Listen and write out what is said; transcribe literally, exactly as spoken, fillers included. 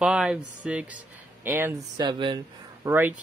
five, six, and seven right